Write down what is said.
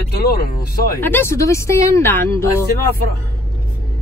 Detto loro, non so io. Adesso dove stai andando? Al semaforo.